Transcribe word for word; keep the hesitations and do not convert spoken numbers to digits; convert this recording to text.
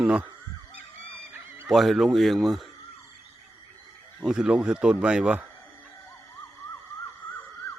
เนาะ ปล่อยให้ลงเองมึง มึงสิลงใส่ต้นไม้ปะ